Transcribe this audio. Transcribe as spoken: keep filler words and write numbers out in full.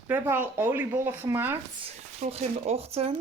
We hebben al oliebollen gemaakt, vroeg in de ochtend.